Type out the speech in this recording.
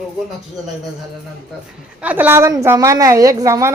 बघू ना तुझं लग्न झाल्यानंतर. आता अजून जमाना आहे, एक जमाना.